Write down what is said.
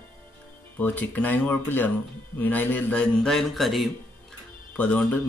അപ്പോൾ ചിക്കനായാലും കുഴപ്പമില്ലായിരുന്നു, മീനായാലും എന്തായാലും കരിയും. അപ്പോൾ അതുകൊണ്ട്.